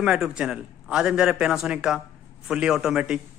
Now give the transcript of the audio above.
My YouTube channel. आज हम जा रहे हैं पैनासोनिक का फुल्ली ऑटोमेटिक।